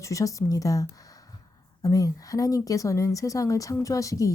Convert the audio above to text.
주셨습니다. 아멘. 하나님께서는 세상을 창조하시기